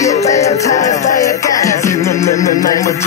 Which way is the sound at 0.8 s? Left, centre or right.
Left.